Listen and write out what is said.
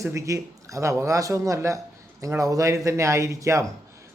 സ്ഥിതിക്ക് അത് അവകാശമൊന്നുമല്ല, നിങ്ങളുടെ ഔദാര്യം തന്നെ ആയിരിക്കാം.